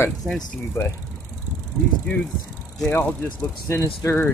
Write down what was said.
Makes sense to me, but these dudes, they all just look sinister.